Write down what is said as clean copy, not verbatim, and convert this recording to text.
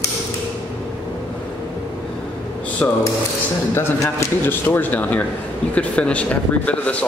So, like I said, it doesn't have to be just storage down here. You could finish every bit of this.